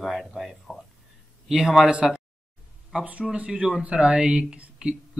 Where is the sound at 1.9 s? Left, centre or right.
Centre.